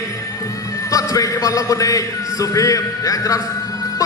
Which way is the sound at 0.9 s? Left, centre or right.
Left.